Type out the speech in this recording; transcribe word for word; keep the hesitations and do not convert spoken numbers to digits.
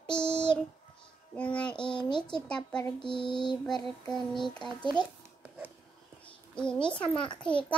Pin. Dengan ini kita pergi berkenik aja deh. Ini sama kita.